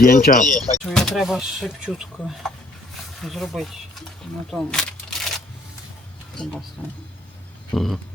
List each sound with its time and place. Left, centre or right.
0.0 s speech: left
0.9 s speech: centre
4.5 s a sound: centre
6.4 s speech: centre
7.7 s speech: centre